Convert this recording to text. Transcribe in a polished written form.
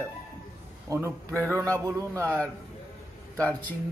অনুপ্রেরণা বলুন আর তার চিন্তা।